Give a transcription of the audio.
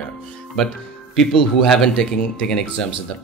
But people who haven't taken exams in the